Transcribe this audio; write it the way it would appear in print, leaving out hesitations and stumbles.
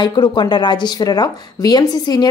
నాయకుడు కొండ Rajeswara Rao, VMC senior.